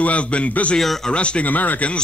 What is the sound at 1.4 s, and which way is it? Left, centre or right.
Speech, left.